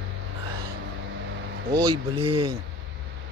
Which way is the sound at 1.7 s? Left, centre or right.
Centre.